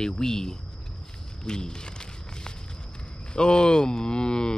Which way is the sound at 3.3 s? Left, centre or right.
Left.